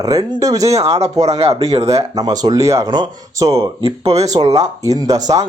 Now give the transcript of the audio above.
ரெண்டு விஜயும் ஆட போகிறாங்க அப்படிங்கிறத நம்ம சொல்லியே ஆகணும். ஸோ இப்போவே சொல்லலாம், இந்த சாங்.